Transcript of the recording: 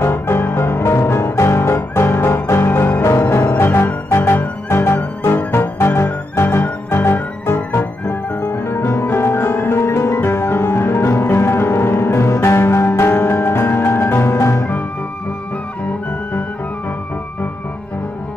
(no speech)